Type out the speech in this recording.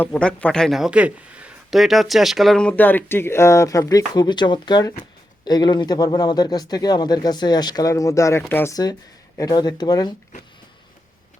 Product পাঠাই না। ওকে, তো এটা হচ্ছে অ্যাশ কালারের মধ্যে আরেকটি ফ্যাব্রিক, খুবই চমৎকার। এগুলো নিতে পারবেন আমাদের কাছ থেকে। আমাদের কাছে অ্যাশ কালারের মধ্যে আর একটা আছে, এটাও দেখতে পারেন।